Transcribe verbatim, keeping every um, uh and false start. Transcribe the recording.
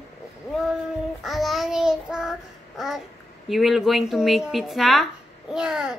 Yung alani ito. You will going to make pizza? Yeah.